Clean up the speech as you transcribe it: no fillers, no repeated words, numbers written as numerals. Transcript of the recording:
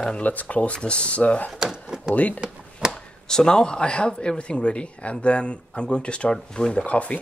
And let's close this lid. So now I have everything ready, and then I'm going to start brewing the coffee.